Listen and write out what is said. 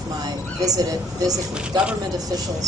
My visit with government officials.